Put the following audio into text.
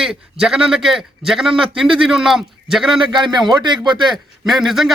జగనన్నకే, జగనన్న తిండి తిని ఉన్నాం. జగనన్నకి కానీ మేము ఓటేయకపోతే మేము నిజంగా.